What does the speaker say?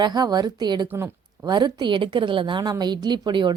அழகாக வறுத்து எடுக்கணும். வறுத்து எடுக்கிறதுல தான் நம்ம இட்லி பொடியோட